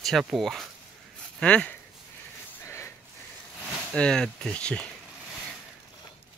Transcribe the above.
अच्छा पोआ हैं, देखिए।